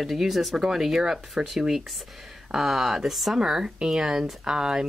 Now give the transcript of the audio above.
To use this, we're going to Europe for 2 weeks this summer, and I'm